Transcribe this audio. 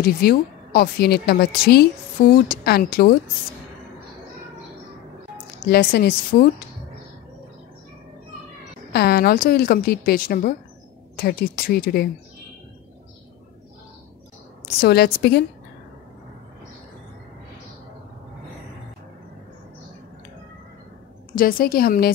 Review of unit number 3, food and clothes. Lesson is food, and also we'll complete page number 33 today. So let's begin. जैसे कि हमने